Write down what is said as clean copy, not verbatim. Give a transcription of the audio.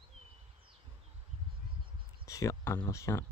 Sur un ancien